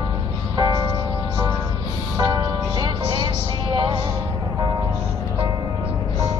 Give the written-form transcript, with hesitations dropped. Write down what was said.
This is the end.